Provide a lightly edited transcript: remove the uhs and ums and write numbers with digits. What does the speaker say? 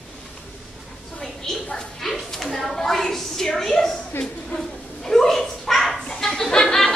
Something ate our cat? Are you serious? Who eats cats?